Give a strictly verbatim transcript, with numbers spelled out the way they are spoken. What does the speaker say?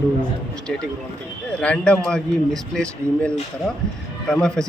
ಸ್ಟೇಟಿಗೆ ಇರುವಂಥದ್ದು. ರ್ಯಾಂಡಮ್ ಆಗಿ misplaced email ಥರ ಪ್ರೈಮಾ ಫೇಸಿ.